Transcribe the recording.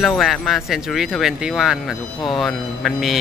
เราแวะมา Century 21 นะทุกคนมันมี